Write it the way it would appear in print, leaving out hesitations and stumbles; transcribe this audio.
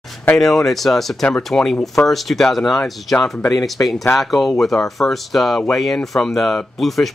How you doing? It's September 21st, 2009. This is John from Betty Nicks Bait and Tackle with our first weigh-in from the Bluefish.